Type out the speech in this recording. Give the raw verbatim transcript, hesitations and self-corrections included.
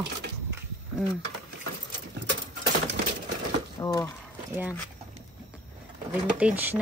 Mm. Oh, ayan. Vintage na.